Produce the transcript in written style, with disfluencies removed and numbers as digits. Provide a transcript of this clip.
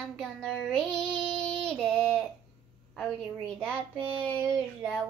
I'm gonna read it. I already read that page, that.